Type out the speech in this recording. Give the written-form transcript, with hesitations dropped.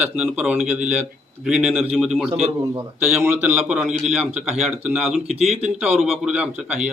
शासनानं परवानग्या दिल्या, ग्रीन एनर्जीमध्ये मोडते, त्याच्यामुळे त्यांना परवानगी दिली. आमचं काही अडचण नाही. अजून कितीही त्यांनी टावर उभा करू द्या, आमचं काही.